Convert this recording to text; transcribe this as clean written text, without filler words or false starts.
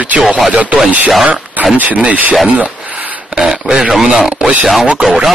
旧话叫断弦儿，弹琴那弦子。哎，为什么呢？我想我狗仗。